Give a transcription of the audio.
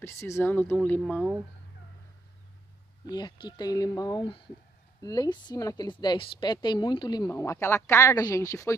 Precisando de um limão. E aqui tem limão. Lá em cima, naqueles 10 pés, tem muito limão. Aquela carga, gente, foi